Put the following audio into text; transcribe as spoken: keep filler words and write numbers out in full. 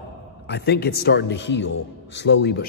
I think it's starting to heal slowly but